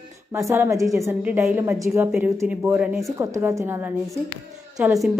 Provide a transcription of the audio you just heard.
మసాలా మజ్జిగ చేశానండి. డైలీ మజ్జిగ పెరుగు తిని బోర్ అనేసి కొత్తగా తినాలనేసి చాలా సింపుల్.